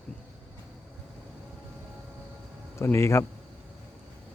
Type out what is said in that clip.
ต้นนี้ครับ